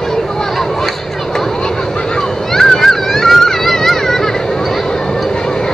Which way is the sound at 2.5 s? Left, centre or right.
Centre.